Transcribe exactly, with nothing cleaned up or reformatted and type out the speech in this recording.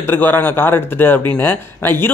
வராங்க கார் எடுத்துட்டு அப்படின்னு. நான் இரு.